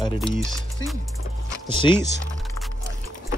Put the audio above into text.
Out of these. The seats.